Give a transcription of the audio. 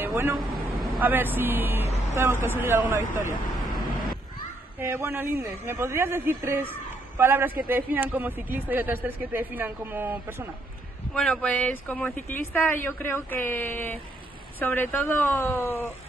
Bueno, a ver si podemos conseguir alguna victoria. Bueno, Lindes, ¿me podrías decir tres palabras que te definan como ciclista y otras tres que te definan como persona? Bueno, pues como ciclista yo creo que sobre todo.